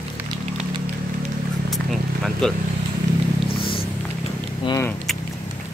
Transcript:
Mantul.